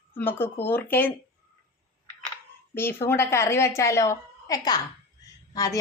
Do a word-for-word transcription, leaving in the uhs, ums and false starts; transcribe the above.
നമുക്ക് കൂർക്കയും ബീഫും കൂടെ കറി വെച്ചാലോ? വെക്കാം. ആദ്യം.